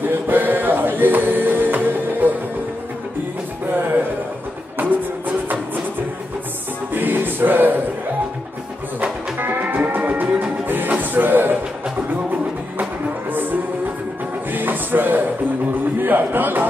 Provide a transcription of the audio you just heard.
Ẹgbẹ́ ayé. Israel, Israel, Israel, Israel, ìwòyí àná.